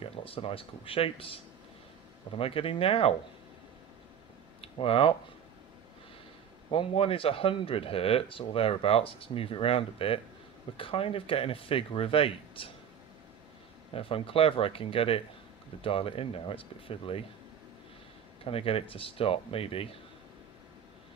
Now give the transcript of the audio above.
Get lots of nice cool shapes. What am I getting now? Well, 1 1 is 100 hertz or thereabouts. Let's move it around a bit. We're kind of getting a figure of 8. Now if I'm clever, I can get it. I've got to dial it in now, it's a bit fiddly. Can I get it to stop? Maybe.